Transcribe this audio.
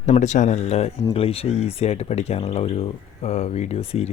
നമ്മുടെ ചാനലിൽ English easy ആയിട്ട് പഠിക്കാനുള്ള ഒരു വീഡിയോ സീരീസ്.